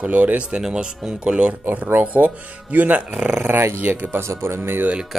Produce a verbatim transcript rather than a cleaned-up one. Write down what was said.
Colores. Tenemos un color rojo y una raya que pasa por en medio del